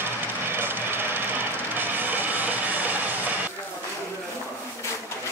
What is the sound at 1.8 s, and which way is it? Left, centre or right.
Music, right.